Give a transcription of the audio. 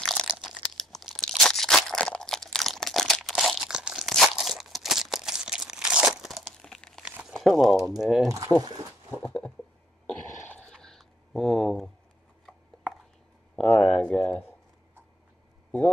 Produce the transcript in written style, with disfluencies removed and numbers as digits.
Come on, man. All right, guys. He's